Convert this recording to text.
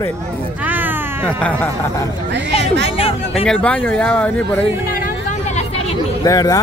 Ah. En el baño ya va a venir por ahí. Una gran fan de la serie, mire. ¿De verdad?